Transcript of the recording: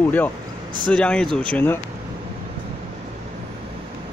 556，四辆一组群呢。